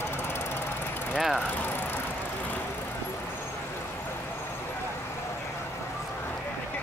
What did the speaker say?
Yeah.